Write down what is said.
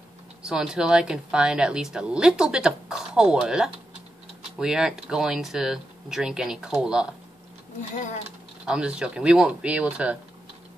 So until I can find at least a little bit of coal, we aren't going to drink any cola. I'm just joking. We won't be able to.